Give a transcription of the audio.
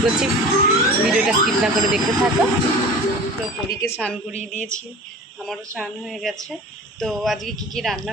করছি ভিডিওটা স্কিপ না করে দেখতে থাকো। তো পরীকে স্নান করিয়ে দিয়েছি, আমারও স্নান হয়ে গেছে। তো আজকে কী কী রান্না